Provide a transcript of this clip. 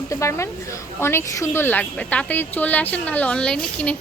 করতে পারবেন, অনেক সুন্দর লাগবে। তাড়াতাড়ি চলে আসেন, নাহলে অনলাইনে কিনে।